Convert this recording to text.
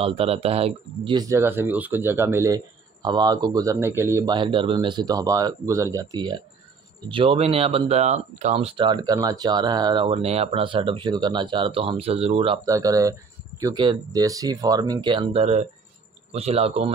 डालता रहता है। जिस जगह से भी उसको जगह मिले हवा को गुज़रने के लिए बाहर डरबे में से, तो हवा गुज़र जाती है। जो भी नया बंदा काम स्टार्ट करना चाह रहा है और नया अपना सेटअप शुरू करना चाह रहा है तो हमसे ज़रूर राब्ता करे, क्योंकि देसी फार्मिंग के अंदर कुछ इलाकों में।